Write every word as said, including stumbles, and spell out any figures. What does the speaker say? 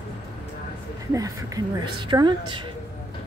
An African restaurant.